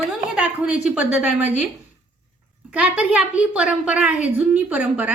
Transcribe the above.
म्हणून हे दाखवण्याची पद्धत आहे माझी. का तर ही आपली परंपरा आहे, जुनी परंपरा.